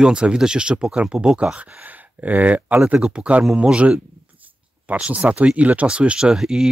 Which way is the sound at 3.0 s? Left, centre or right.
Centre.